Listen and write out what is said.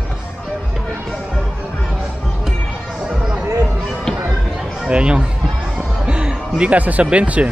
Ayan yung hindi kasi sa bench eh.